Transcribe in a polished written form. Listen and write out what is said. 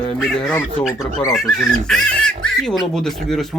мг цього препарату заліза. І воно буде собі.